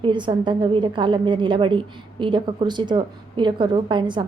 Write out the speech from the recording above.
వీరు సొంతంగా వీరి కాళ్ళ మీద నిలబడి వీరి యొక్క కృషితో వీరి యొక్క రూపాయిని.